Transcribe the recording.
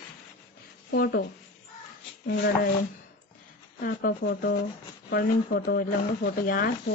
Photo, உங்களோட பாப்பா photo, குழந்தைங்க ஃபோட்டோ, இல்லை உங்கள் ஃபோட்டோ, யார்.